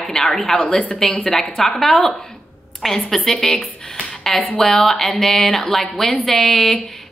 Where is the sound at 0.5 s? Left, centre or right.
Left.